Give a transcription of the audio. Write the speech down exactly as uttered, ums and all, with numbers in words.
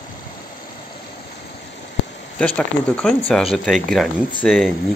Też tak nie do końca, że tej granicy